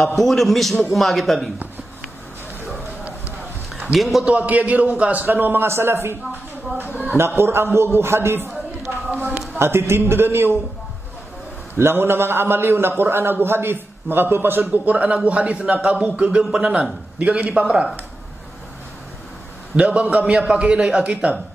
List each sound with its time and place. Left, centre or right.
0.0 s a man's voice: centre
3.8 s a man's voice: centre
4.3 s a man's voice: right
5.7 s a man's voice: right
7.2 s a man's voice: right
9.1 s a sound: right
9.6 s a man's voice: right
11.7 s a man's voice: right
14.9 s a man's voice: right
16.4 s a man's voice: centre
17.2 s a man's voice: right
19.8 s a man's voice: right